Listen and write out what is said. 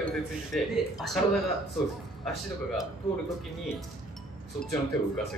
手ついてて、体がそうです。足とかが通るときにそっちの手を浮かせる。